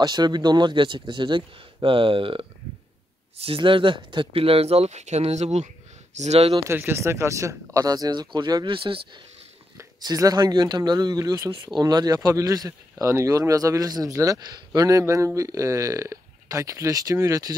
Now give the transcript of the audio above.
Aşırı bir donlar gerçekleşecek. Sizler de tedbirlerinizi alıp kendinizi bu zirai don tehlikesine karşı arazinizi koruyabilirsiniz. Sizler hangi yöntemleri uyguluyorsunuz? Onları yapabilirsiniz. Yani yorum yazabilirsiniz bizlere. Örneğin benim bir takipleştiğim üretici.